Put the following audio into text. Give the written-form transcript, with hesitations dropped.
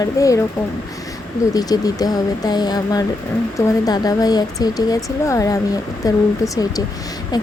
পারবে এরকম দুদিকে দিতে হবে। তাই আমার তোমাদের দাদাভাই এক সাইডে গেছিলো আর আমি তার উল্টো সাইডে। এক।